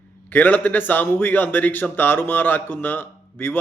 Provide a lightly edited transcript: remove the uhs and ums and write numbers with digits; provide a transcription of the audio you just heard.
കേരളത്തിന്റെ സാമൂഹിക അന്തരീക്ഷം താറുമാറാക്കുന്ന.